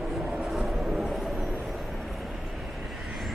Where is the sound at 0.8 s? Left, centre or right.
Centre.